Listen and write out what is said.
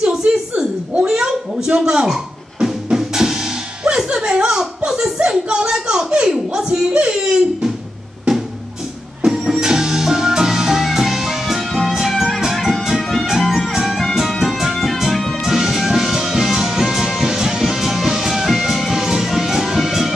就是死无了，王相公，为什么吼不是性格来讲有我亲？